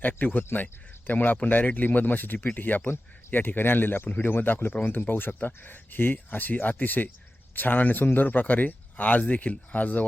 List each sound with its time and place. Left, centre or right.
0.0 s speech: left